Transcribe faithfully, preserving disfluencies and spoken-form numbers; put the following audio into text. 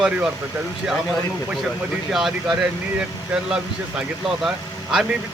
वाटतं त्या दिवशी आमरण उपोषणमध्ये त्या अधिकाऱ्यांनी एक त्यांना विषय सांगितला होता. आम्ही बी.